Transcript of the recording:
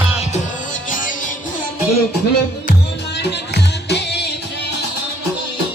খুলুক খুলুক।